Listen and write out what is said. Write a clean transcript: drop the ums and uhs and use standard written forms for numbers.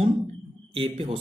ए पे हो।